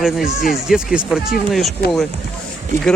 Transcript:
Здесь детские спортивные школы.